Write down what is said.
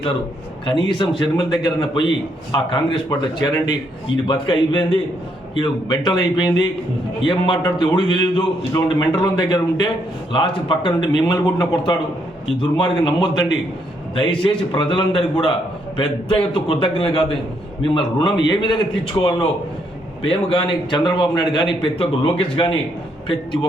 కనీసం షర్మిల దగ్గర పోయి ఆ కాంగ్రెస్ పార్టీలో చేరండి. ఇది బతుక అయిపోయింది, ఇది మెంటల్ అయిపోయింది, ఏం మాట్లాడితే ఎవడికి తెలియదు. ఇటువంటి మెంటల్ దగ్గర ఉంటే లాస్ట్ పక్క నుండి మిమ్మల్ని కొట్టిన కొడతాడు. ఈ దుర్మార్గం నమ్మొద్దండి. దయచేసి ప్రజలందరికీ కూడా పెద్ద ఎత్తు కృతజ్ఞత కాదు, మిమ్మల్ని రుణం ఏ విధంగా తీర్చుకోవాలో మేము కానీ, చంద్రబాబు నాయుడు కానీ, ప్రతి ఒక్క లోకేష్ కానీ, ప్రతి